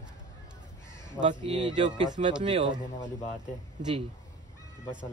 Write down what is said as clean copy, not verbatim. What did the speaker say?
बाकी जो किस्मत में हो। देने वाली बात है। जी। बस।